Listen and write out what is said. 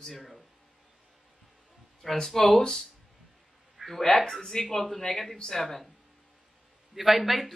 0. Transpose, 2x is equal to negative 7. Divide by 2.